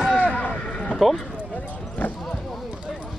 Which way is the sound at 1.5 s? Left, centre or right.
Left.